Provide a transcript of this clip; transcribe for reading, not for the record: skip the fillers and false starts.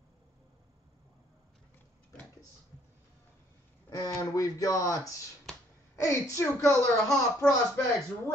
And we've got a two-color Hot Prospects.